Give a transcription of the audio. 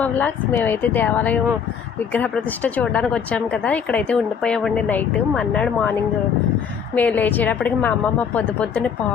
Vlogs. మేమైతే దేవాలయం విగ్రహ ప్రతిష్ఠ చూడడానికి వచ్చాము కదా. ఇక్కడైతే ఉండిపోయామండి నైట్. మన్నాడు మార్నింగ్ మేము లేచేటప్పటికి మా అమ్మమ్మ పొద్దు పొద్దున్నే.